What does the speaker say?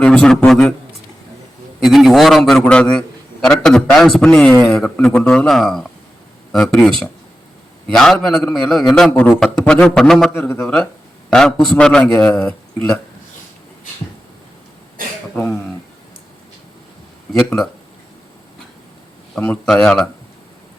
Episode போகுது, இது இங்கே ஓவராக போயிடக்கூடாது, கரெக்டாக அதை பேலன்ஸ் பண்ணி கட் பண்ணி கொண்டு வரதெல்லாம் பெரிய விஷயம். யாருமே எனக்கு நம்ம எல்லாம் எல்லாம் ஒரு 10 15 பண்ண மாதிரி தான் இருக்குது தவிர யாரும் புதுசு மாதிரிலாம் இங்கே இல்லை. அப்புறம் இயக்குனர் தமிழ் தயாளன்.